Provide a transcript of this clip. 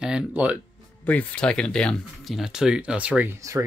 And like, we've taken it down, you know, two or three.